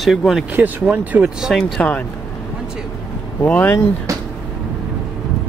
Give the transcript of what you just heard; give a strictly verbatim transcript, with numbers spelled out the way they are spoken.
So you're going to kiss one, two at the same time. One, two. One.